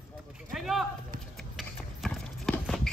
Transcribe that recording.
Hand up.